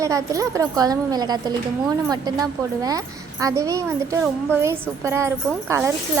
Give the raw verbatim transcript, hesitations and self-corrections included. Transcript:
மிளகாத்தூள், அப்புறம் குழம்பு மிளகாத்தூள், இது மூணு மட்டும்தான் போடுவேன். அதுவே வந்துட்டு ரொம்பவே சூப்பராக இருக்கும், கலர்ஃபுல்லாக.